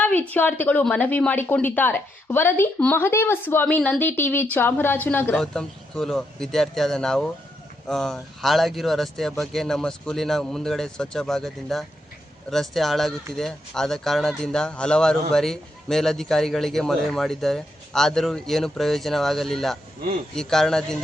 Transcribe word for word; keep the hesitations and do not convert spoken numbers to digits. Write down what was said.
ವಿದ್ಯಾರ್ಥಿಗಳು ಮನವಿ ಮಾಡಿಕೊಂಡಿದ್ದಾರೆ. ವರದಿ ಮಹದೇವಸ್ವಾಮಿ, ನಂದಿ ಟಿವಿ, ಚಾಮರಾಜನಗರ. ಗೌತಮ್ ಸ್ಕೂಲು ವಿದ್ಯಾರ್ಥಿಯಾದ ನಾವು ಆ, ಹಾಳಾಗಿರುವ ರಸ್ತೆಯ ಬಗ್ಗೆ, ನಮ್ಮ ಸ್ಕೂಲಿನ ಮುಂದ್ಗಡೆ ಸ್ವಚ್ಛ ಭಾಗದಿಂದ ರಸ್ತೆ ಹಾಳಾಗುತ್ತಿದೆ. ಆದ ಕಾರಣದಿಂದ ಹಲವಾರು ಬಾರಿ ಮೇಲಧಿಕಾರಿಗಳಿಗೆ ಮನವಿ ಮಾಡಿದ್ದಾರೆ. ಆದರೂ ಏನು ಪ್ರಯೋಜನವಾಗಲಿಲ್ಲ. ಈ ಕಾರಣದಿಂದ.